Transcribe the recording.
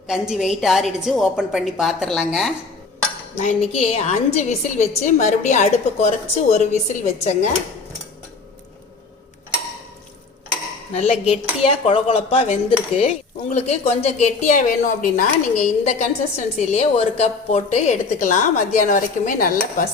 கஞ்சி வெயிட் ஆறிடுச்சு. ஓப்பன் பண்ணி பார்த்துடலாங்க. நான் இன்றைக்கி 5 விசில் வச்சு மறுபடியும் அடுப்பு குறைச்சி ஒரு விசில் வச்சேங்க. நல்லா கெட்டியாக கொழ கொழப்பாக வெந்திருக்கு. உங்களுக்கு கொஞ்சம் கெட்டியாக வேணும் அப்படின்னா நீங்கள் இந்த கன்சிஸ்டன்சிலேயே ஒரு கப் போட்டு எடுத்துக்கலாம். மத்தியானம் வரைக்குமே நல்லா.